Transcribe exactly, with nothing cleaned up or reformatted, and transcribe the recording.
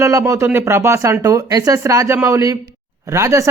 అవుతుంది ప్రభాస్ అంటూ ఎస్ఎస్ రాజమౌళి రాజ.